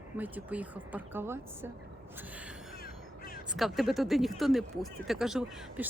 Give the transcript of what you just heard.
Меттю поїхав паркуватися. Сказав, тебе туди ніхто не пустить. Я кажу, пішли.